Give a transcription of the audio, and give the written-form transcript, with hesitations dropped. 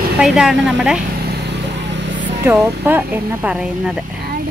അപ്പം ഇതാണ് നമ്മുടെ സ്റ്റോപ്പ് എന്ന് പറയുന്നത്.